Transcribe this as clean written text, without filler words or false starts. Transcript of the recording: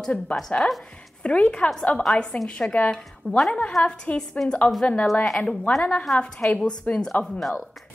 Butter, 3 cups of icing sugar, 1.5 teaspoons of vanilla, and 1.5 tablespoons of milk.